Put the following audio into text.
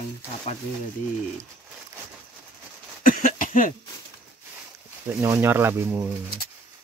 Papat iki berarti. Nyonyor lambemu.